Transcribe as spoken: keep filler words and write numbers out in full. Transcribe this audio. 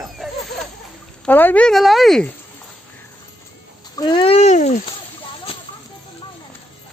อะไรวิ่งอะไร เอ้ย